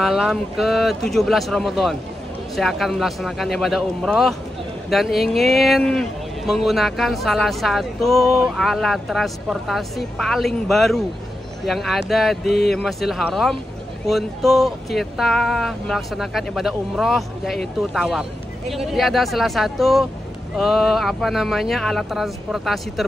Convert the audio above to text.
Malam ke-17 Ramadan, saya akan melaksanakan ibadah umroh dan ingin menggunakan salah satu alat transportasi paling baru yang ada di Masjidil Haram untuk kita melaksanakan ibadah umroh, yaitu tawaf. Ini ada salah satu alat transportasi.